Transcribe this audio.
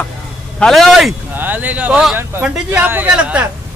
खा लेगा भाई? खा लेगा। तो पंडित जी आपको क्या लगता है?